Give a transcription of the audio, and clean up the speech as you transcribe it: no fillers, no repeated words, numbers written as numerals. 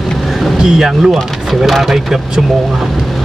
กี่ยางรั่วเสียเวลาไปเกือบชั่วโมงครับ